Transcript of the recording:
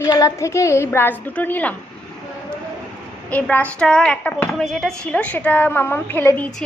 ইয়ালার থেকে এই ব্রাশ দুটো নিলাম। এই ব্রাশটা একটা প্রথমে যেটা ছিল সেটা মাম্মাম ফেলে দিয়েছি।